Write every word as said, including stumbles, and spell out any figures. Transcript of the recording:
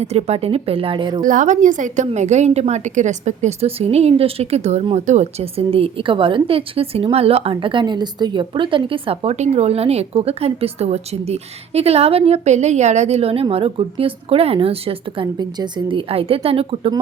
త్రిపాఠిని పెళ్లాడారు. లావణ్య సైతం మెగా ఇంటి మాటకి రెస్పెక్ట్ ఇస్తూ సినీ ఇండస్ట్రీకి దూరం అవుతూ వచ్చేసింది. ఇక వరుణ్ తేజ్కి సినిమాల్లో అండగా నిలుస్తూ ఎప్పుడూ తనకి సపోర్టింగ్ రోల్లోనే ఎక్కువగా కనిపిస్తూ వచ్చింది. ఇక లావణ్య పెళ్లి ఏడాదిలోనే మరో గుడ్ న్యూస్ కూడా అనౌన్స్ చేస్తూ కనిపించేసింది. అయితే తన కుటుంబం.